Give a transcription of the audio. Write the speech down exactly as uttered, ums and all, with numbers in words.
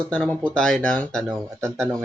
Na naman po tayo ng tanong. At ang tanong.